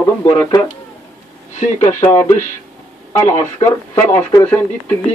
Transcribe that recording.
Boraka sika shadish العسكر فالعسكر سندي تلي.